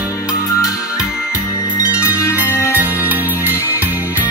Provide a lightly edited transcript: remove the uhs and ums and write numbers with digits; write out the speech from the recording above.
(no speech)